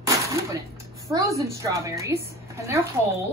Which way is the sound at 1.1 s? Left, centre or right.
Centre.